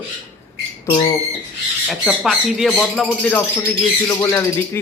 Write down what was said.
তো একটা পাখি দিয়ে বদলা বদলির অপশনে গিয়েছিল বলে আমি বিক্রি।